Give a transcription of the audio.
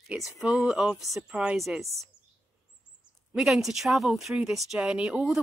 It's full of surprises. We're going to travel through this journey all the